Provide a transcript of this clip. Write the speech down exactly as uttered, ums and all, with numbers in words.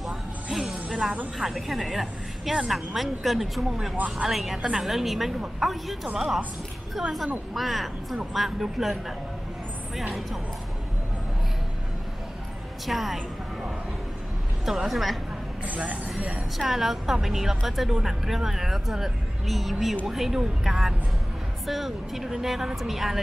วะเฮ้ยเวลามันผ่านไปแค่ไหนแหละเนี่ยหนังแม่งเกินหนึ่งชั่วโมงยังวะอะไรเงี้ยแต่หนังเรื่องนี้แม่งดูแบบเอ้าเฮียจบแล้วเหรอ คือมันสนุกมากสนุกมากดูเพลินอะ ไม่อยากให้จบ ใช่ จบแล้วใช่ไหม จบแล้ว ใช่แล้วต่อไปนี้เราก็จะดูหนังเรื่องอะไรนะเราจะรีวิวให้ดูกัน ซึ่งที่ดูแน่ๆก็น่าจะมีอา